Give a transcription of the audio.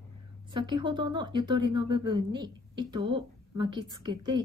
先ほどのゆとりの部分に糸を巻きつけてい